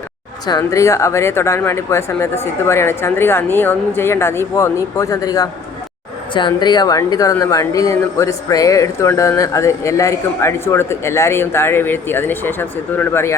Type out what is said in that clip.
ചന്ദ്രിക അവരെ തൊടാൻ വേണ്ടി പോയ സമയത്ത് സിദ്ധു പറയാണ്, ചന്ദ്രിക നീ ഒന്നും ചെയ്യണ്ട, നീ പോ, നീ പോ ചന്ദ്രിക. ചന്ദ്രിക വണ്ടി തുറന്ന് വണ്ടിയിൽ നിന്നും ഒരു സ്പ്രേ എടുത്തുകൊണ്ടുവന്ന് അത് എല്ലാവർക്കും അടിച്ചു കൊടുത്ത് എല്ലാവരെയും താഴെ വീഴ്ത്തി. അതിനുശേഷം സിദ്ധുവിനോട് പറയുകയാണ്.